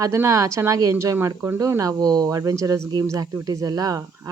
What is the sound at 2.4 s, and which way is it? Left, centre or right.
Speech, right.